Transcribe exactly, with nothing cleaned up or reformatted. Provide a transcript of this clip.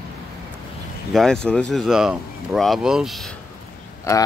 Guys, so this is uh, Bravos.